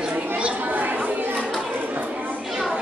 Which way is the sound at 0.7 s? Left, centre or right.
Right.